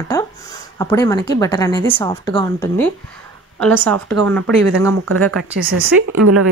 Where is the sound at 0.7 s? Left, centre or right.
Centre.